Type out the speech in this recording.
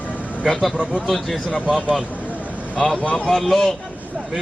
గత ప్రభుత్వం చేసిన పాపాలు, ఆ పాపాల్లో.